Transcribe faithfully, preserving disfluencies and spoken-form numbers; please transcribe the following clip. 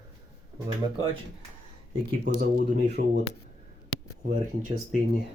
Вимикач, який по заводу не йшов, от у верхній частині.